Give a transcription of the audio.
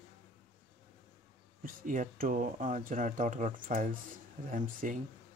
It's yet to generate the autoload files as I'm seeing.